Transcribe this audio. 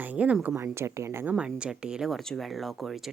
അല്ലെങ്കിൽ നമുക്ക് മൺചട്ടി ഉണ്ടെങ്കിൽ മൺചട്ടിയിൽ കുറച്ച് വെള്ളമൊക്കെ ഒഴിച്ചിട്ട്.